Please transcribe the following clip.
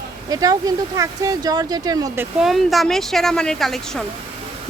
এটাও কিন্তু থাকছে জর্জেটের মধ্যে, কম দামে সেরা মানের কালেকশন।